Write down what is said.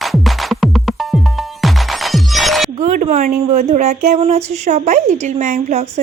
Good morning বন্ধুরা, কেমন আছো সবাই? লিটল ম্যাং ভ্লগসে।